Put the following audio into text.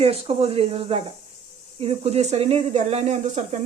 ಸೇರ್ಸ್ಕೊಬೋದು ರೀ ಇದ್ರದಾಗ. ಇದು ಕುದಿ ಸರಿನೇ, ಇದು ಬೆಲ್ಲನೇ ಒಂದು ಸ್ವಲ್ಪ.